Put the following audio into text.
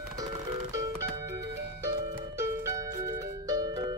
(no speech)